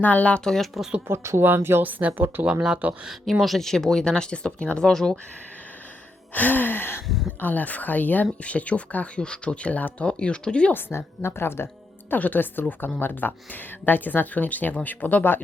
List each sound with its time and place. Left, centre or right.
0.0 s speech: left
0.4 s speech: centre
1.0 s speech: right
1.4 s speech: right
1.8 s speech: right
3.4 s speech: centre
6.3 s speech: left
7.3 s speech: left
10.8 s a woman's voice: left
12.1 s speech: left